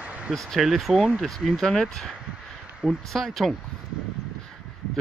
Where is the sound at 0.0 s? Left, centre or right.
Right.